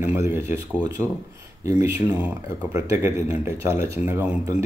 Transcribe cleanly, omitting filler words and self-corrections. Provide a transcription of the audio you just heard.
నెమ్మదిగా చేసుకోవచ్చు. ఈ మిషన్ యొక్క ప్రత్యేకత ఏంటంటే చాలా చిన్నగా ఉంటుంది.